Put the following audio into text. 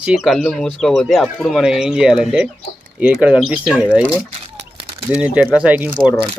కళ్ళు మూసుకోపోతే అప్పుడు మనం ఏం చేయాలంటే, ఇక్కడ కనిపిస్తుంది కదా ఇది, దీన్ని టెట్రాసైక్లిన్ పౌడర్ అంటారు.